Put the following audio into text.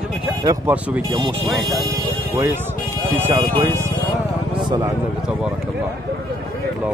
إيه اخبار سوق الجاموس النهارده؟ كويس؟ في سعر كويس؟ الصلاة على النبي تبارك الله. الله.